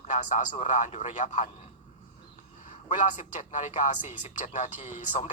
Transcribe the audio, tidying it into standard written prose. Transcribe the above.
นางสาวสุรานดุริยพันธ์ เวลา 17:47 นาทีสมเด็จ